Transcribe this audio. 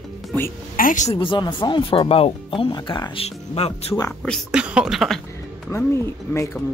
We actually was on the phone for about, oh my gosh, about 2 hours. Hold on. Let me make them.